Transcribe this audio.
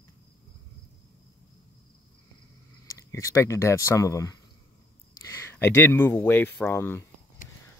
You're expected to have some of them. I did move away from